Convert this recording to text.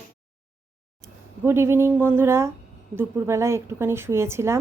Good evening বন্ধুরা, দুপুরবেলায় একটুখানি শুয়েছিলাম।